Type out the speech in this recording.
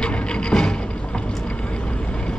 (no speech)